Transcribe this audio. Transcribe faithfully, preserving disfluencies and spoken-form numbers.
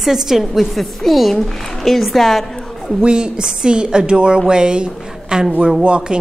Consistent with the theme is that we see a doorway and we're walking.